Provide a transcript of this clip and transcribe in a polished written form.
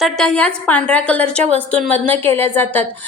तर त्या ह्याच पांढऱ्या कलरच्या वस्तूंमधनं केल्या जातात.